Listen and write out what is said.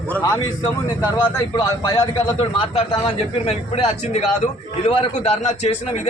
హామీ ఇస్తాము, నేను తర్వాత ఇప్పుడు పై అధికారులతో మాట్లాడతామని చెప్పి మేము ఇప్పుడే వచ్చింది కాదు, ఇదివరకు ధర్నా చేసినాం. ఇదే.